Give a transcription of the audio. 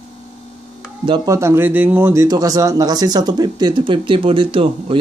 Dapat ang reading mo dito ka sa nakasit sa 250, 250 po dito. O.